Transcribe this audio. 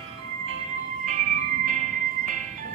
(no speech)